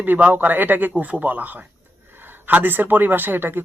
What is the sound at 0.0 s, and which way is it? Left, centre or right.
A man's voice, right.